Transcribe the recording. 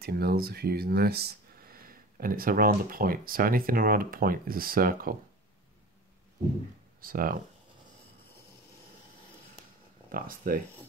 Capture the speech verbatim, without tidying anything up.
Mils if you're using this, and it's around the point. So anything around a point is a circle. So that's the